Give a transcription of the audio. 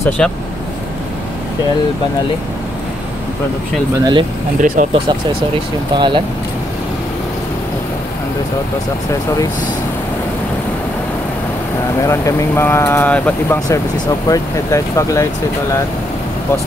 Sa shop Shell Banale. In front of Shell Banale. Andres Autos Accessories yung pangalan. Ito, Andres Autos Accessories. Meron kaming mga iba't ibang services offered. Headlight, fog lights, ito lahat.